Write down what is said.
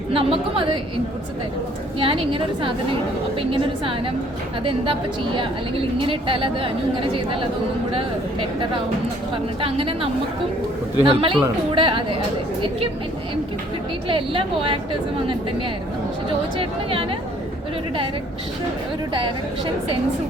നമുക്കും അത് ഇൻപുട്സ് തരും. ഞാൻ ഇങ്ങനെ ഒരു സാധനം ഇടും, അപ്പോൾ ഇങ്ങനെ ഒരു സാധനം അതെന്താ അപ്പം ചെയ്യുക, അല്ലെങ്കിൽ ഇങ്ങനെ ഇട്ടാൽ അത് അനു ഇങ്ങനെ ചെയ്താൽ അതൊന്നും കൂടെ ബെറ്റർ ആവും എന്നൊക്കെ പറഞ്ഞിട്ട് അങ്ങനെ നമുക്കും ഒത്തിരി നമ്മളെയും കൂടെ. അതെ, എനിക്ക് കിട്ടിയിട്ടുള്ള എല്ലാ കോ ആക്ടേഴ്സും അങ്ങനെ തന്നെയായിരുന്നു. പക്ഷെ ജോയി ചേട്ടന് ഞാൻ ഒരു ഡയറക്ഷൻ സെൻസ്.